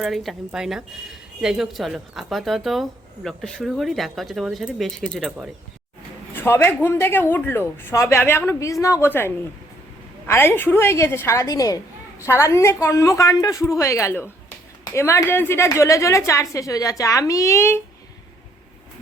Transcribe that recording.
করারই টাইম পাই না। যাই হোক, চলো আপাতত ব্লগটা শুরু করি, দেখা হচ্ছে তোমাদের সাথে বেশ কিছুটা পরে। সবে ঘুম থেকে উঠলো সবে, আমি এখনো বিছনাও গোছাইনি, আর একদিন শুরু হয়ে গিয়েছে সারাদিনের কর্মকাণ্ড শুরু হয়ে গেল। এমার্জেন্সিটা জ্বলে জ্বলে চার্জ শেষ হয়ে যাচ্ছে। আমি।